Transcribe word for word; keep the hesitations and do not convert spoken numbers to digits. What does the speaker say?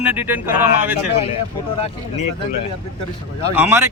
Detain કરવામાં આવે છે. ફોટો રાખીને શ્રદ્ધાંજલિ અર્પિત કરી શકો છો. અમારે.